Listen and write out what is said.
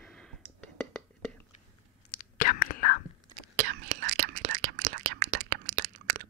Camilla, Camilla, Camilla, Camilla, Camilla, Camilla, Camilla.